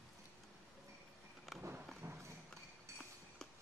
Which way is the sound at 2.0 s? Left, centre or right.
Right.